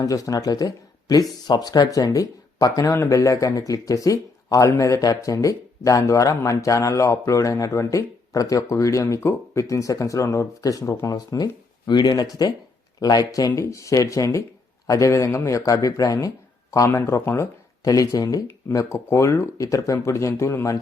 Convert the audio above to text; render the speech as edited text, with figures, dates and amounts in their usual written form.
చూస్తున్నట్లయితే please subscribe చేయండి. పక్కనే ఉన్న బెల్ ఐకాన్ని క్లిక్ చేసి ఆల్ మీద ట్యాప్ చేయండి. దాని ద్వారా మన ఛానల్లో అప్లోడ్ అయినటువంటి ప్రతి ఒక్క వీడియో మీకు విత్ ఇన్ సెకండ్స్లో నోటిఫికేషన్ రూపంలో వస్తుంది. వీడియో నచ్చితే లైక్ చేయండి, షేర్ చేయండి. అదేవిధంగా మీ యొక్క అభిప్రాయాన్ని కామెంట్ రూపంలో తెలియచేయండి. మీ యొక్క కోళ్ళు, ఇతర పెంపుడు జంతువులు మన